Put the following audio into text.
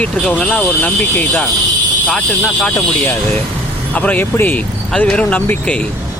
இருக்கவங்கெல்லாம் ஒரு நம்பிக்கை தான். காட்டுன்னா காட்ட முடியாது, அப்புறம் எப்படி? அது வெறும் நம்பிக்கை.